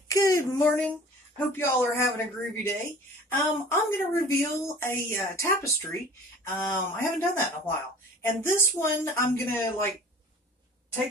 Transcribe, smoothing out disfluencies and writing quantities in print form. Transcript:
Good morning. Hope y'all are having a groovy day. I'm going to reveal a tapestry. I haven't done that in a while. And this one, I'm going to like take